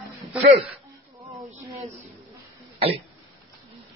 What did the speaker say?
Feu. Allez.